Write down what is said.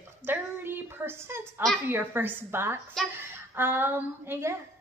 30% off of your first box. Yep. And yeah.